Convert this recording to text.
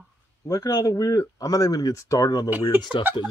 Look at all the weird... I'm not even going to get started on the weird stuff that